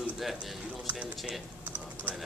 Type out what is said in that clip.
Lose that, then you don't stand a chance playing.